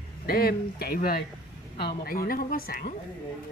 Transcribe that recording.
Để em chạy về. Tại vì nó không có sẵn.